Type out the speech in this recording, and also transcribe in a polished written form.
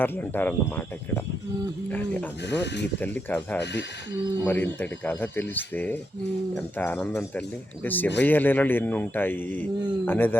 అంటారన్నమాట ఇక్కడ. అది అందులో ఈ తల్లి కథ అది. మరి ఇంతటి కథ తెలిస్తే ఎంత ఆనందం తల్లి. అంటే శివయ్య లీలలు ఎన్ని ఉంటాయి అనే.